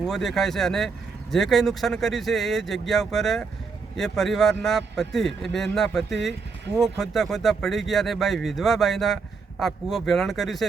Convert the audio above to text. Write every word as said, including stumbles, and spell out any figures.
કૂવો દેખાય છે અને જે કંઈ નુકસાન કર્યું છે એ જગ્યા ઉપર એ પરિવારના પતિ, એ બેનના પતિ કૂવો ખોદતા ખોદતા પડી ગયા અને બાઈ વિધવા બાઈના આ કૂવો ભેળાણ કર્યું છે.